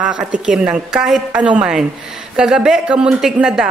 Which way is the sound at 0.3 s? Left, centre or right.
Right.